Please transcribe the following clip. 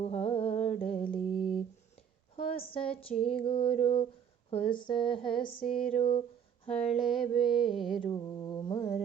ಹಾಡಲಿ. ಹೊಸ ಚಿಗುರು ಹೊಸ ಹಸಿರು ಹಳೆ ಬೇರು.